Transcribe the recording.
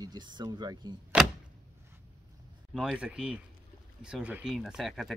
De São Joaquim. Nós aqui em São Joaquim, na Serra Catarina.